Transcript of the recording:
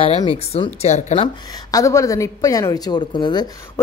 മിക്സും ചേർക്കണം. അതുപോലെ തന്നെ ഇപ്പോൾ ഞാൻ ഒഴിച്ചു കൊടുക്കുന്നത്.